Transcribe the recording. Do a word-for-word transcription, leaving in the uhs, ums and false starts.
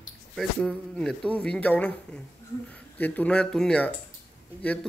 Bây tu nè tu vinh châu nữa. Chế tu nói tu nè chế tu.